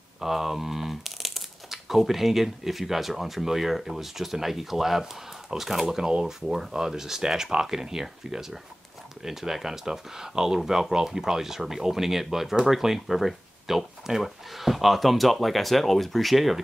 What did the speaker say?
Copenhagen, if you guys are unfamiliar, it was just a Nike collab. I was kind of looking all over for. There's a stash pocket in here if you guys are into that kind of stuff. A little Velcro. You probably just heard me opening it, but very, very clean, very, very dope. Anyway, thumbs up, like I said, always appreciate it. You have